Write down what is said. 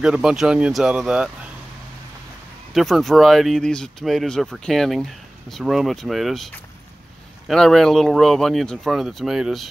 Got a bunch of onions out of that. Different variety. These tomatoes are for canning. It's Roma tomatoes. And I ran a little row of onions in front of the tomatoes.